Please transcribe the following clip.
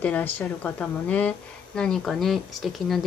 てらっしゃる方もね、何かね、素敵な。